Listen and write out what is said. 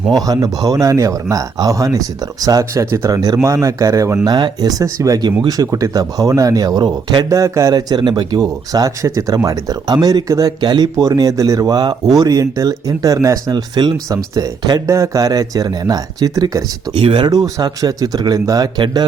ಮೋಹನ್ ಭವನಾನಿ ಅವರನ್ನ ಆಹ್ವಾನಿಸಿದರು. ಸಾಕ್ಷ್ಯಚಿತ್ರ ನಿರ್ಮಾಣ ಕಾರ್ಯವನ್ನ ಯಶಸ್ವಿಯಾಗಿ ಮುಗಿಸಿಕೊಟ್ಟಿದ್ದ ಭವನಾನಿ ಅವರು ಖೆಡ್ಡಾ ಕಾರ್ಯಾಚರಣೆ ಬಗ್ಗೆಯೂ ಸಾಕ್ಷ್ಯಚಿತ್ರ ಮಾಡಿದ್ದರು. ಅಮೆರಿಕದ ಕ್ಯಾಲಿಫೋರ್ನಿಯಾದಲ್ಲಿರುವ oriental international film ಸಂಸ್ಥೆ ಖೆಡ್ಡಾ ಕಾರ್ಯಾಚರಣೆಯನ್ನ ಚಿತ್ರೀಕರಿಸಿತು. ಇವೆರಡೂ ಸಾಕ್ಷ್ಯಚಿತ್ರಗಳಿಂದ ಖೆಡ್ಡಾ